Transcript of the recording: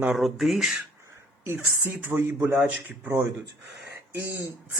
Народиш, і всі твої болячки пройдуть. І